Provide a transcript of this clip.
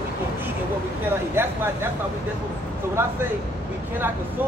We can eat and what we cannot eat. So when I say we cannot consume.